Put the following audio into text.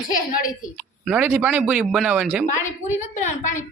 છે નળીથી. નળીથી પાણીપુરી બનાવવાની છે એમ? પાણી પૂરી નથી બનાવવાની, પાણી.